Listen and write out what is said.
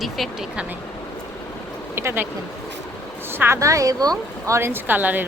Defect এখানে। এটা দেখেন, সাদা এবং অরেঞ্জ কালারের।